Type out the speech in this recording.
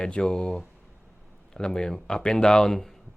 Medyo, alam mo yun, up and down.